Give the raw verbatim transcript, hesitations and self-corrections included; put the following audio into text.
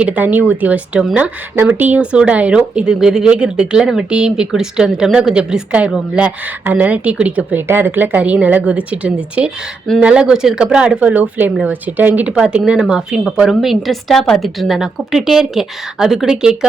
தண்ணி ஊற்றி வச்சிட்டோம்னா நம்ம டீயும் சூடாயிரும். இது இது வேகிறதுக்குள்ளே நம்ம டீயும் போய் குடிச்சிட்டு வந்துட்டோம்னா கொஞ்சம் பிரிஸ்க் ஆயிடுவோம்ல. அதனால் டீ குடிக்க போயிட்டேன். அதுக்குள்ளே கறியும் நல்லா கொதிச்சிட்டு இருந்துச்சு. நல்லா கொதிச்சதுக்கப்புறம் அடுப்பை லோ ஃப்ளேமில் வச்சுட்டு எங்கிட்டு பார்த்தீங்கன்னா நம்ம அஃப்ரீன் பாப்பா ரொம்ப இன்ட்ரெஸ்ட்டாக பார்த்துட்டு இருந்தா. நான் கூப்பிட்டுட்டே இருக்கேன், அது கூட கேட்க.